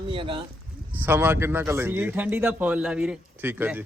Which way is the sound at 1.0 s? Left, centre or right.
Centre.